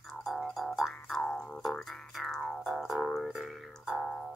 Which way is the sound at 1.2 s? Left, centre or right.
Left.